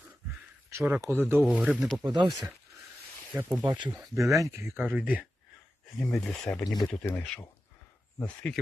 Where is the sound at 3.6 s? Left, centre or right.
Right.